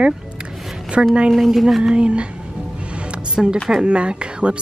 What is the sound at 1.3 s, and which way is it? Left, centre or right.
Speech, centre.